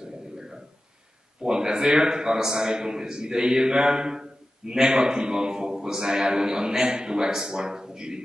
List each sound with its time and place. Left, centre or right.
1.4 s a man's voice: centre